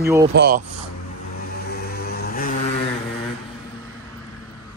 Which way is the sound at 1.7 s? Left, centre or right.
Left.